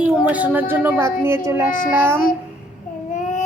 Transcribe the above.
উমা সোনার জন্য ভাত নিয়ে চলে আসলাম।